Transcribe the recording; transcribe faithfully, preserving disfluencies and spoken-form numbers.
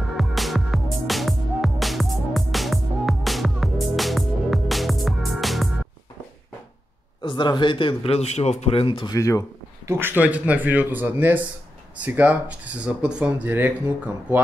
Здравейте и добре дошли в поредното видео. Тук ще едитнах видеото за днес. Сега ще се запътвам директно към плажа.